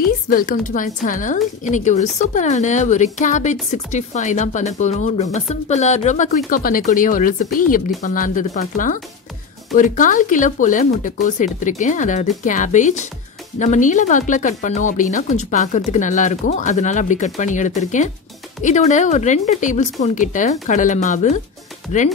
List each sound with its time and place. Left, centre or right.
0.3 s speech: left